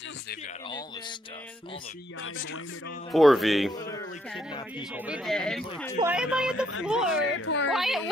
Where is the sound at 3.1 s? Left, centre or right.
Centre.